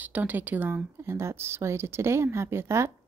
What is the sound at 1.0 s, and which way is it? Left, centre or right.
A woman's voice, right.